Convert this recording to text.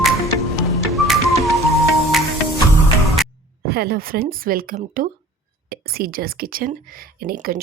Hello friends, welcome to Seeja's kitchen. இன்றைக்கி கொஞ்சம்.